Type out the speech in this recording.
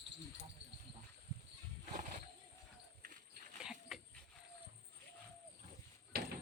Khak.